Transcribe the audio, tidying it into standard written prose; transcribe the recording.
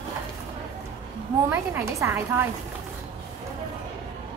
Mua mấy cái này để xài thôi.